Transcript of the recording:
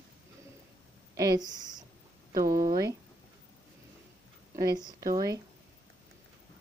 Estoy. Estoy.